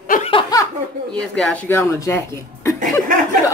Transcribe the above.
Yes, guys, she got on a jacket.